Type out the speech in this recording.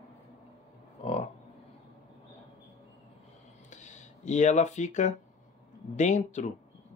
Ó. E ela fica dentro.